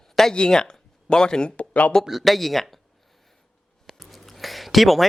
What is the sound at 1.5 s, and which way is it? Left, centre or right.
Speech, left.